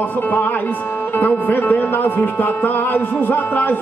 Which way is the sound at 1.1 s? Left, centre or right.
Left.